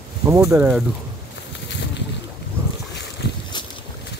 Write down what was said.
ہموڑ درے اڈو۔